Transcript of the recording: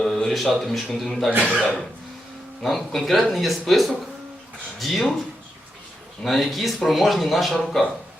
Рішати міжконтинентальні питання. Нам конкретний є список діл, на які спроможні наша рука.